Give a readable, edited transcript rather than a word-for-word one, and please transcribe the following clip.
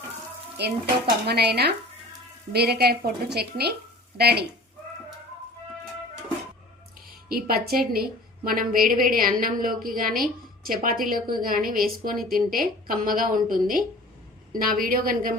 ఎంతో కమ్మనైన బీరకాయ పొట్టు చట్నీ రెడీ. ఈ పచ్చడిని మనం వేడివేడి అన్నంలోకి కానీ చపాతీలోకి కానీ వేసుకొని తింటే కమ్మగా ఉంటుంది. నా వీడియో కనుక.